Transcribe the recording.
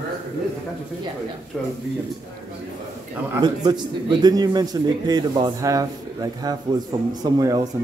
Yes, the country paid for it, 12 billion. But didn't you mention they paid about half, like half was from somewhere else and